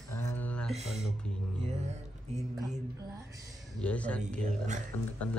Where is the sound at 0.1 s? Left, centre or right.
Centre.